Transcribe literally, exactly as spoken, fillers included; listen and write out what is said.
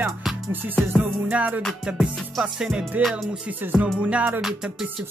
Musí se znovu narodit, aby si spasený byl. Musí se znovu narodit, aby si.